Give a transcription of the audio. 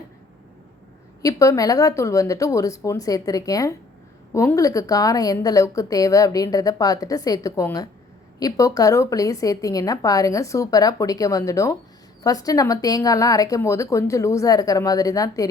இப்போ மிளகாத்தூள் வந்துட்டு ஒரு ஸ்பூன் சேர்த்துருக்கேன். உங்களுக்கு காரம் எந்த அளவுக்கு தேவை அப்படின்றத பார்த்துட்டு சேர்த்துக்கோங்க. இப்போது கருவேப்பிலையும் சேர்த்திங்கன்னா பாருங்கள், சூப்பராக பிடிக்க வந்துடும். ஃபஸ்ட்டு நம்ம தேங்காய்லாம் அரைக்கும் போது கொஞ்சம் லூஸாக இருக்கிற மாதிரி தான் தெரியும்.